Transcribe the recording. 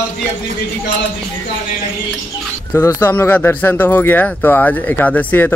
अपनी बेटी कालावती पुकारने लगी। तो दोस्तों हम लोग का दर्शन तो हो गया। तो आज एकादशी है तो।